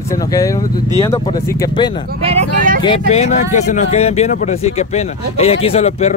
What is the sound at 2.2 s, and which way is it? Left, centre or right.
Vehicle, centre.